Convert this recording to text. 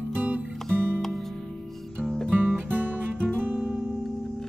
(no speech)